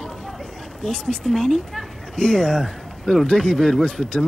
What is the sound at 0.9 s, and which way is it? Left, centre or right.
Speech, centre.